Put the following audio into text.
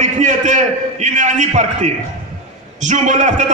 Αναδεικνύεται είναι ανύπαρκτη. Ζούμε όλα αυτά τα